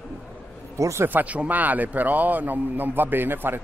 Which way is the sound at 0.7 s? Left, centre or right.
Right.